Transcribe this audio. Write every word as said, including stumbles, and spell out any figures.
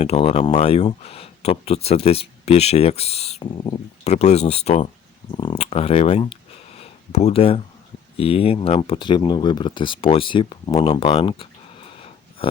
Долара маю. Тобто це десь більше як приблизно сто гривень буде. І нам потрібно вибрати спосіб Монобанк.